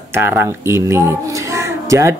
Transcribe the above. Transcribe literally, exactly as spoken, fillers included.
Sekarang ini. Jadi